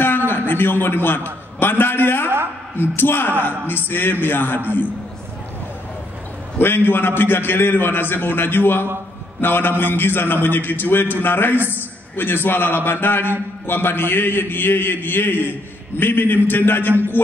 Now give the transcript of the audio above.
Tanga ni miongoni mwake. Bandari ya Mtwara ni sehemu ya ahadi hiyo. Wengi wanapiga kelele, wanasema unajua, na wanamuingiza na mwenyekiti wetu na rais kwenye swala la bandari kwamba ni yeye, ni yeye, ni yeye. Mimi ni mtendaji mkuu.